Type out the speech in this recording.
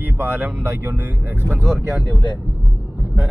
ഈ പാലം ഉണ്ടാക്കിയോണ്ട് എക്സ്പെൻസ് കുറയ്ക്കാൻ വേണ്ടിയാവൂലേ?